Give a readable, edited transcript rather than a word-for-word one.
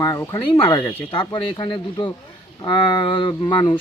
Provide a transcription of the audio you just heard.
ওখানেই মারা গেছে। তারপরে এখানে দুটো মানুষ।